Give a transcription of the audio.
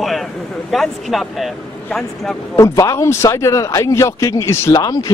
Ganz knapp, ey. Ganz knapp. Und warum seid ihr dann eigentlich auch gegen Islam?